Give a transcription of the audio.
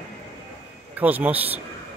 Cosmos.